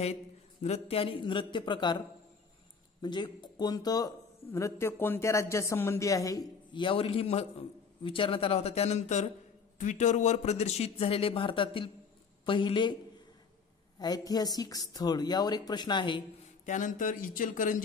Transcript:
आहेत. नृत्य आणि नृत्य प्रकार म्हणजे कोणतं नृत्य कोणत्या राज्यासंबंधी आहे यावरीलही विचारण्यात आला होता. त्यानंतर ट्विटरवर प्रदर्शित झालेले भारतातील पहिले ऐतिहासिक स्थळ यावर एक प्रश्न आहे. त्यानंतर इचलकरंजी.